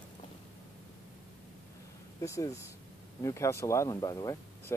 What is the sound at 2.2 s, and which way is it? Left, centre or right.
Speech, centre.